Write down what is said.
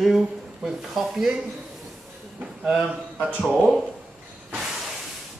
Do with copying at all.